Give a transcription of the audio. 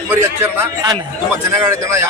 ಮರಿ ಹಚ್ಚರಣ. ತುಂಬಾ ಚೆನ್ನಾಗಿ ಆಡೈತೆ ಅಣ್ಣ.